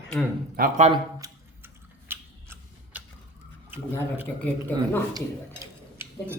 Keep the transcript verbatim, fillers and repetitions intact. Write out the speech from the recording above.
อืมพักผ่อน กินยาแล้วจะเก็บจะก็นอนกินเลย